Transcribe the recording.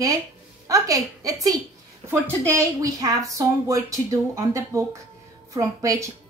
Okay, let's see. For today, we have some work to do on the book from page